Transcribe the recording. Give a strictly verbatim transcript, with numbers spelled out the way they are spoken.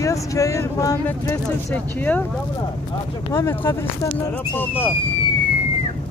Köyü Muhammed resim çekiyor. Muhammed kabristanları çek.